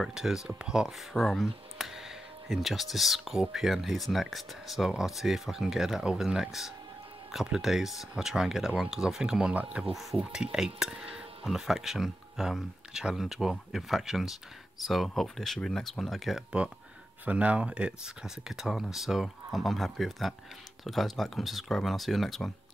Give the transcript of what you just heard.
Characters apart from Injustice Scorpion, he's next, so I'll see if I can get that over the next couple of days. I'll try and get that one because I think I'm on like level 48 on the faction challenge, well, in factions, so hopefully it should be the next one I get. But for now it's classic Kitana, so I'm happy with that. So guys, like, comment, subscribe, and I'll see you in the next one.